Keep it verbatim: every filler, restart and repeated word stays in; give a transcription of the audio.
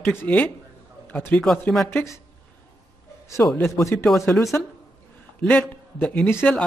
Matrix A, a three cross three matrix. So let's proceed to our solution. Let the initial